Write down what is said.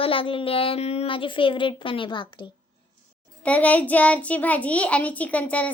लागलेली आहे आणि माझी फेवरेट पण आहे भाकरी. तर काही ज्वारची भाजी आणि चिकनचा.